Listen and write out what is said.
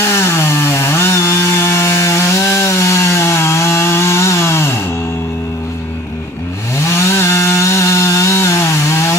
(no speech)